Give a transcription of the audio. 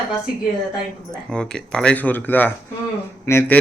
பசிக்கு தாங்கிக்கும்ல. ஓகே, பழைய சோறு இருக்குதா? ம். நேற்று.